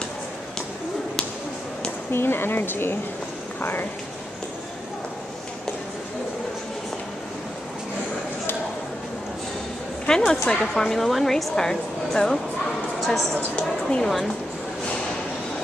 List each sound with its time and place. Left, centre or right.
2.1 s speech: left
10.0 s a woman's voice: centre
13.7 s speech: centre